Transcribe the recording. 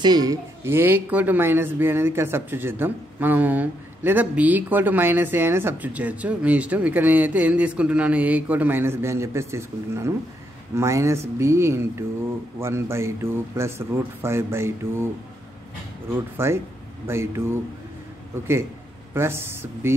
A equal to minus b అనేది ఇక్కడ substitute చేద్దాం మనము, లేదా b equal to minus a అనేది సబ్స్టిట్యూట్ చేయొచ్చు, మీ ఇష్టం. ఇక్కడ నేనైతే ఏం తీసుకుంటున్నాను, a equal to minus b అని చెప్పేసి తీసుకుంటున్నాను. Minus b into 1 by 2 plus root 5 by 2, root 5 by 2, okay, plus b.